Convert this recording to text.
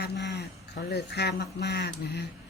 มาก เขาเลอค่ามากๆนะคะ